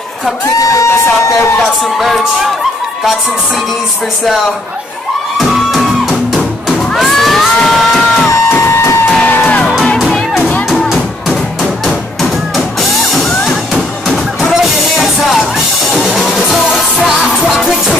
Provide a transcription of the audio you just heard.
Come kick it with us out there. We got some merch, got some CDs for sale. Let's do this shit. Put all your hands up. Don't stop, drop it.